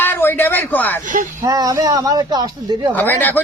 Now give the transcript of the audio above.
ওইটা বের কর। হ্যাঁ, আমি আমার একটু আসতে দেরি হবে। হবে না এখন।